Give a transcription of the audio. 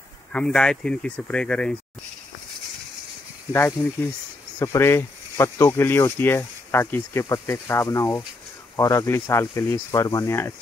हम डायथिन की स्प्रे करें। डायथिन की स्प्रे पत्तों के लिए होती है ताकि इसके पत्ते ख़राब ना हो और अगले साल के लिए स्पर बने।